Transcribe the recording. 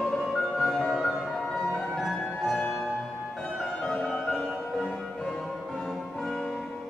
(no speech)